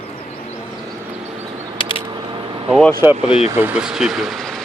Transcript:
А ось ще приїхав без чіпів.